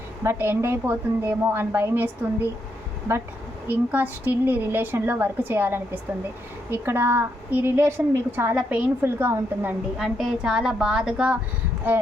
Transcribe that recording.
But end అయిపోతుందేమో అని భయం వేస్తుంది. బట్ ఇంకా స్టిల్ ఈ రిలేషన్లో వర్క్ చేయాలనిపిస్తుంది. ఇక్కడ ఈ రిలేషన్ మీకు చాలా పెయిన్ఫుల్గా ఉంటుందండి. అంటే చాలా బాధగా.